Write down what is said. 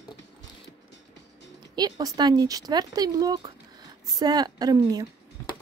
І останній четвертий блок – це ремні.